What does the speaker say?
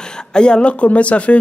Ayaa la kulmay safiir.